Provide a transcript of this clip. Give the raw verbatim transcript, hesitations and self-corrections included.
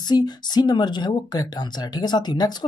सी सी number जो है वो करेक्ट आंसर है। ठीक है साथियों, नेक्स्ट।